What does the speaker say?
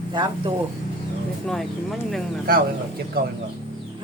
สามตัว เล็กน้อยขึ้นมาอีกหนึ่งน่ะ เก้าเองเหรอ79เองเหรอ